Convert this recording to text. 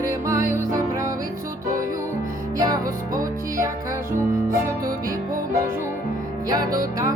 Тримаю за правицю твою, я Господь, і я кажу, що тобі поможу, я додам.